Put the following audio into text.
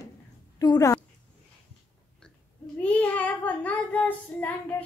Two rounds. We have another slender.